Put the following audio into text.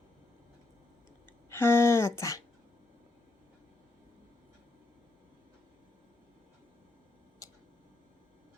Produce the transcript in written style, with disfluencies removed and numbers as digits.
5จ้ะ